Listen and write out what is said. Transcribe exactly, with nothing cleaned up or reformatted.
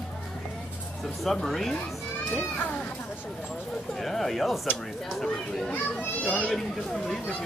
Some submarines? Yeah, yellow submarines specifically. The only way you can get some of these if you